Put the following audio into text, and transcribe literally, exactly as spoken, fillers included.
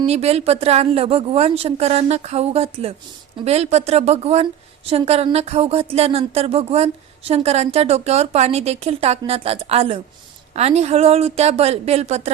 बेलपत्र आणलं, भगवान शंकरांना खाऊ घातलं. बेलपत्र भगवान शंकरांना खाऊ घातल्यानंतर भगवान शंकरांच्या डोक्यावर पाणी देखील टाकण्यात आलं आणि हळूहळू त्या बल बेलपत्र.